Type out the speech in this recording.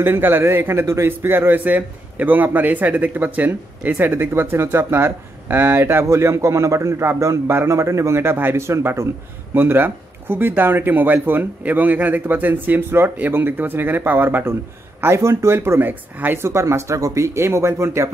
Golden কালারের। এখানে দুটো স্পিকার রয়েছে এবং আপনার এই সাইডে দেখতে পাচ্ছেন, হচ্ছে আপনার এটা ভলিউম কমানো বাটন, এটা আপ ডাউন বাড়ানো বাটন এবং এটা ভাইব্রেশন বাটন। বন্ধুরা, খুবই দারুণ একটি মোবাইল ফোন এবং এখানে দেখতে পাচ্ছেন সিম স্লট এবং দেখতে পাচ্ছেন এখানে power button. iPhone 12 Pro Max high super master copy এই মোবাইল ফোনটি।